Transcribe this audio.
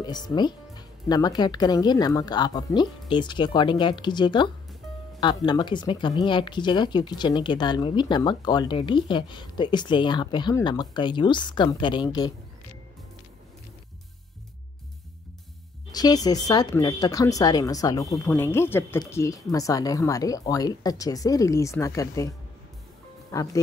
इसमें नमक ऐड करेंगे। नमक आप अपने टेस्ट के अकॉर्डिंग ऐड कीजिएगा। आप नमक इसमें कम ही ऐड कीजिएगा क्योंकि चने की दाल में भी नमक ऑलरेडी है, तो इसलिए यहाँ पे हम नमक का यूज़ कम करेंगे। 6 से 7 मिनट तक हम सारे मसालों को भूनेंगे जब तक कि मसाले हमारे ऑयल अच्छे से रिलीज़ ना कर दें। आप